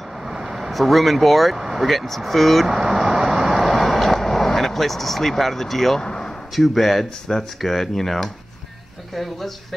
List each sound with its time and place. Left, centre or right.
0.3 s speech: centre
1.6 s vehicle: centre
1.9 s speech: centre
2.7 s vehicle: centre
5.9 s speech: centre
6.5 s speech: centre